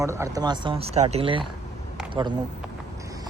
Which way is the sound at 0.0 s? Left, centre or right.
Centre.